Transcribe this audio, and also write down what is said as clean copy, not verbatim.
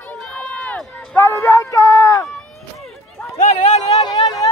¡Dale, Bianca! ¡Dale, dale, dale, dale!